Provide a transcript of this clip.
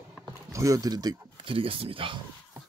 보여드리겠습니다.